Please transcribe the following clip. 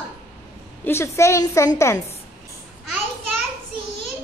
You should say in sentence. I can see.